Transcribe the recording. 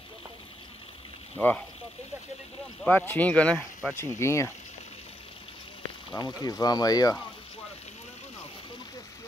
Ó. Patinga, né? Patinguinha. Vamos que vamos aí, ó.